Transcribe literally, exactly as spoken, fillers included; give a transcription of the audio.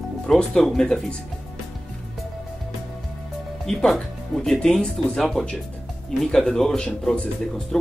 U prostoru metafizike. Ipak, u djetinjstvu započet i nikada dovršen proces dekonstrukcije.